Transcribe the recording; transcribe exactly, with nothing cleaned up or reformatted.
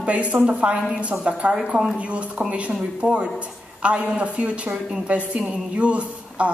Based on the findings of the CARICOM Youth Commission report, Eye on the Future, Investing in Youth, uh,